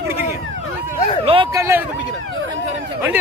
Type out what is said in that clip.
பிடிக்கிறீங்க? லோக்கல்ல எதுக்கு பிடிக்கிற? வண்டி.